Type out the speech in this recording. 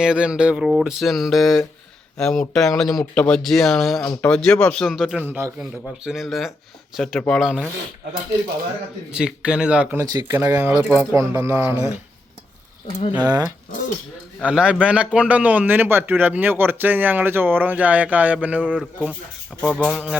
ഏതുണ്ട്, fruits ഉണ്ട്, മുട്ട. ഞങ്ങൾ ഇനി മുട്ട ബജ്ജിയാണ്. മുട്ട ബജ്ജിയോ പപ്സ് എന്തൊട്ട് ഉണ്ടാക്കുന്നുണ്ട്. പപ്സിനുള്ള സെറ്റപ്പാളാണ്. ചിക്കൻ ഇതാക്കണ ചിക്കനൊക്കെ ഞങ്ങളിപ്പോൾ കൊണ്ടുവന്നതാണ്. അല്ല, ഇവനെ കൊണ്ടൊന്നും ഒന്നിനും പറ്റൂല. പിന്നെ കുറച്ച് കഴിഞ്ഞ് ഞങ്ങൾ ചോറും ചായയൊക്കെ ആയ ഇവന് എടുക്കും. അപ്പോൾ ഇപ്പം ഇങ്ങനെ.